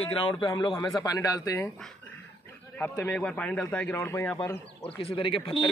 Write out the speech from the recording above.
Ground पे हम लोग हमेशा पानी डालते हैं, हफ्ते में एक बार पानी डलता है ग्राउंड पर यहाँ पर। और किसी तरीके पत्थर।